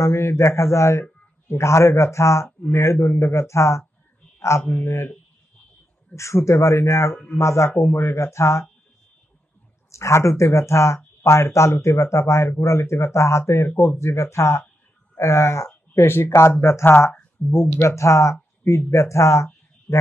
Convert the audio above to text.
আমি দেখা যায় ঘাড়ে ব্যথা, মেরুদণ্ডে ব্যথা, আপনার শুতে পারি না, মাজা কোমরে ব্যথা, হাঁটুতে ব্যথা, পায়ের তালুতে ব্যথা, পায়ের গোড়ালিতে ব্যথা, হাতের কবজি ব্যথা, পেশি কাঁধ ব্যথা, বুক ব্যথা, পিঠ ব্যথা।